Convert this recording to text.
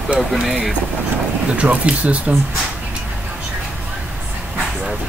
Throw a grenade. The trophy system.